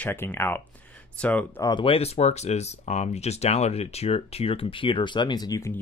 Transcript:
Checking out. So the way this works is you just downloaded it to your computer. So that means that you can